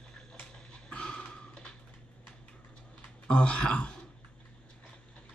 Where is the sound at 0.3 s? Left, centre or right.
Centre.